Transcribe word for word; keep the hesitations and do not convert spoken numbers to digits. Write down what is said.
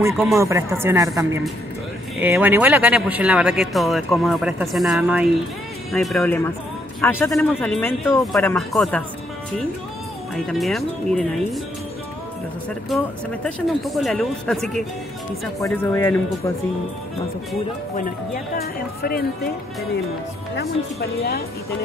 Muy cómodo para estacionar también. Eh, bueno, igual acá en Epuyén la verdad que todo es cómodo para estacionar, no hay, no hay problemas. Allá tenemos alimento para mascotas, ¿sí? Ahí también, miren ahí. Los acerco. Se me está yendo un poco la luz, así que quizás por eso vean un poco así más oscuro. Bueno, y acá enfrente tenemos la municipalidad y tenemos